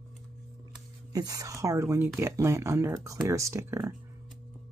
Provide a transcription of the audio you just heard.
It's hard when you get lint under a clear sticker.